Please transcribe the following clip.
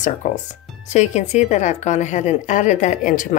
Circles. So you can see that I've gone ahead and added that into my